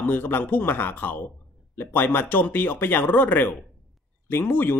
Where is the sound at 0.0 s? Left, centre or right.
Left.